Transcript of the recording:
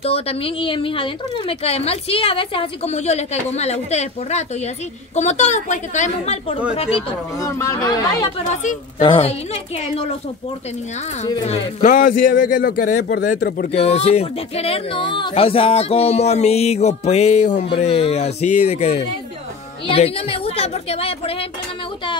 Todo también, y en mis adentros no me cae mal. Sí, a veces así como yo les caigo mal a ustedes por rato y así. Como todos, pues, que caemos mal por un ratito. Normal, vaya, pero así. Pero ahí no es que no lo soporte ni nada. Sí, no, sí, ve que lo querés por dentro, porque sí. no, Por de querer no. O sea, como amigo, pues, hombre, así de que... Y a mí no me gusta porque, vaya, por ejemplo, no me gusta.